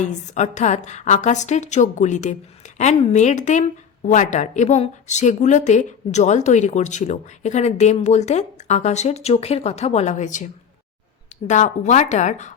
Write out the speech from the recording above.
অর্থাৎ আকাশের চোখগুলিতে, and made them water, এবং সেগুলোতে জল তৈরি করছিল। এখানে দেম বলতে আকাশের চোখের কথা বলা হয়েছে। The water.